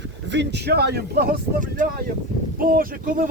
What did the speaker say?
Вінчаєм, благословляєм. Боже, коли